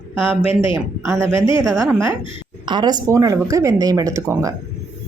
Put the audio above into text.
வெந்தயம். அந்த வெந்தயத்தை தான் நம்ம அரை ஸ்பூன் அளவுக்கு வெந்தயம் எடுத்துக்கோங்க.